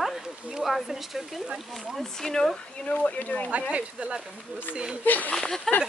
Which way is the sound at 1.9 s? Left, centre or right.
Centre.